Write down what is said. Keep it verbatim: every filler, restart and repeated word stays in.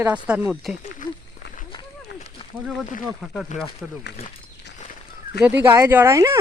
রাস্তার মধ্যে। মজা করছে তোমার ফাঁকা আছে রাস্তার উপরে। যদি গায়ে জড়ায় না।